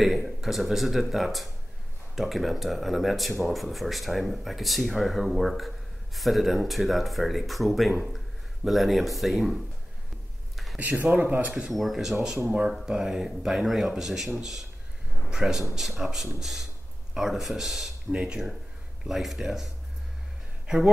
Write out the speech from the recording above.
Because I visited that Documenta and I met Siobhan for the first time, I could see how her work fitted into that fairly probing millennium theme. Siobhan O'Bascait's work is also marked by binary oppositions: presence, absence, artifice, nature, life, death. Her work